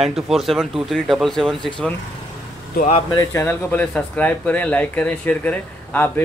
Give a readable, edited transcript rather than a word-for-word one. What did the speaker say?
9247237761। तो आप मेरे चैनल को पहले सब्सक्राइब करें, लाइक करें, शेयर करें। आप।